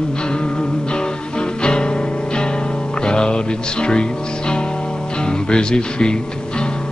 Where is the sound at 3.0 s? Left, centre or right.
Left.